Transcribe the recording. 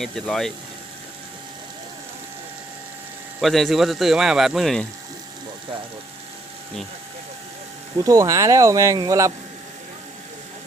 700 ว่าจะซื้อวัสเตอร์มาบาทมือนี่ บอกกล้า นี่ กูโทรหาแล้วแม่งว่ารับ